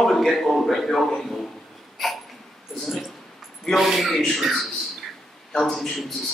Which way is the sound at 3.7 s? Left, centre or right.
Centre.